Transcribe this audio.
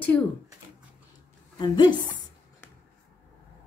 Two. And this.